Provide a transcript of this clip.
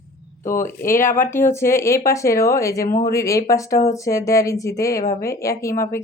তো এই রাবারটি হচ্ছে এই পাশেরও, এই যে মুহুরির এই পাশটা হচ্ছে 1.5 ইঞ্চিতে এভাবে একই মাপে।